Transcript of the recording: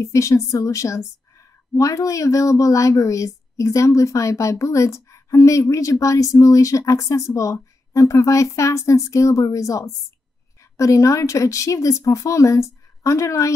Efficient solutions. Widely available libraries, exemplified by Bullet, have made rigid body simulation accessible and provide fast and scalable results. But in order to achieve this performance, underlying